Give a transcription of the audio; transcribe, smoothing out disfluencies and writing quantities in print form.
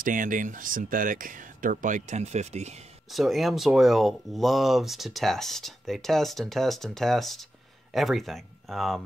Standing synthetic dirt bike 1050. So AMSOIL loves to test. They test and test and test everything.